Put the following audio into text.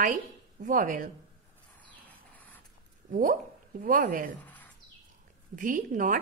I vowel, O vowel, V not.